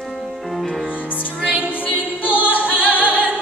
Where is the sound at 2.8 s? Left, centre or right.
Left.